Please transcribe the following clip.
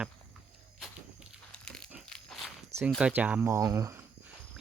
ซึ่งก็จะมอง